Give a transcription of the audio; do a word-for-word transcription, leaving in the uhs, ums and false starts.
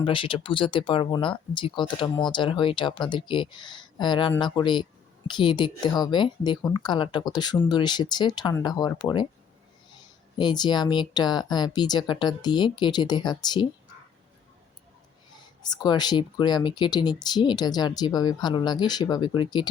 আমরা সেটা বোঝাতে পারবো না যে কতটা মজার হয়। এটা আপনাদেরকে রান্না করে খেয়ে দেখতে হবে। দেখুন কালারটা কত সুন্দর এসেছে ঠান্ডা হওয়ার পরে। এই যে আমি একটা পিজা কাটার দিয়ে কেটে দেখাচ্ছি, স্কোয়ার শেপ করে আমি কেটে নিচ্ছি। এটা যার যেভাবে ভালো লাগে সেভাবে করে কেটে।